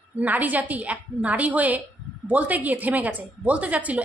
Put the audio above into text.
নারী জাতি এক নারী হয়ে বলতে গিয়ে থেমে গেছে, বলতে যাচ্ছিল।